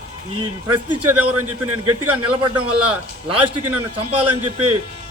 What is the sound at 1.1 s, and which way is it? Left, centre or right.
A man's voice, right.